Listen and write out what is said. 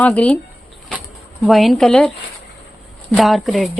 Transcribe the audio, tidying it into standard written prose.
Green, wine colour, dark red.